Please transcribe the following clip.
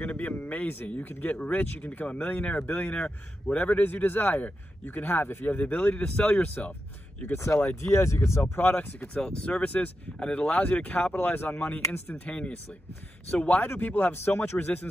Going to be amazing. You can get rich, you can become a millionaire, a billionaire, whatever it is you desire, you can have if you have the ability to sell yourself. You could sell ideas, you could sell products, you could sell services, and it allows you to capitalize on money instantaneously. So why do people have so much resistance?